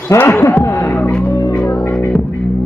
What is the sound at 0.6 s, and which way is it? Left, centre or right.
Music, left.